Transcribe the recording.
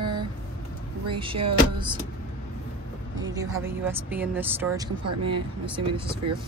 Ratios. You do have a USB in this storage compartment. I'm assuming this is for your